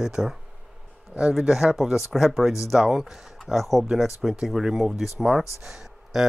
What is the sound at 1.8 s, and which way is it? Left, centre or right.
Speech, centre.